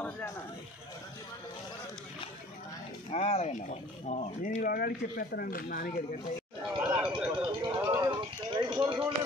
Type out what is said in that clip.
అలాగే నేను ఈ రోగాడికి చెప్పేస్తానండి నాన్నగారికి.